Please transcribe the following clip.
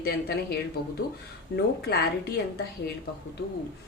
ಅಂತಾನೆ ಹೇಳಬಹುದು. No clarity ಅಂತ ಹೇಳಬಹುದು.